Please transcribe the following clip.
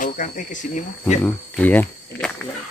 Tahu kan ke sini mah. Iya.